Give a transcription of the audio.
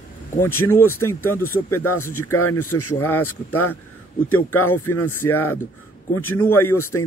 Continua ostentando o seu pedaço de carne, o seu churrasco, tá? O teu carro financiado. Continua aí ostentando.